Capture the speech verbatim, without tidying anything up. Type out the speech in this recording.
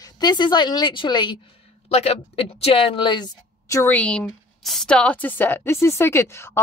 This is like literally like a, a journaler's dream starter set. This is so good.